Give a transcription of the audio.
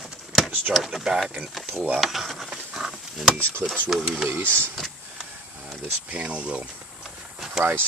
Start the back and pull up, and these clips will release. This panel will pry.